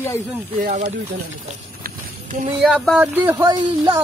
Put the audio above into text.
আইছইন তে আবাদি হইতা না। তুমি আবাদি হইলা।